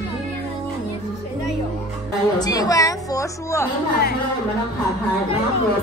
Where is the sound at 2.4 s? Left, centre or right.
Centre.